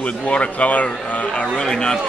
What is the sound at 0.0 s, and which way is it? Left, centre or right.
Speech, left.